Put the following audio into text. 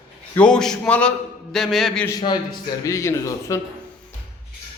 Yoğuşmalı demeye bir şahit ister. Bilginiz olsun.